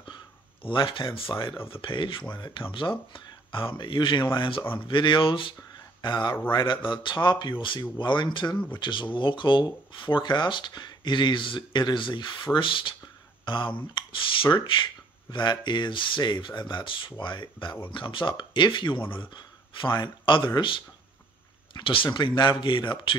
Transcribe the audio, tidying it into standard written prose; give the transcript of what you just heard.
left-hand side of the page when it comes up. It usually lands on videos. Right at the top, you will see Wellington, which is a local forecast. It is the first search that is saved, and that's why that one comes up. If you want to find others, just simply navigate up to